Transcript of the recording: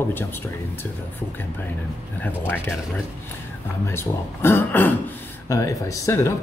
Probably jump straight into the full campaign and have a whack at it, right? I may as well. If I set it up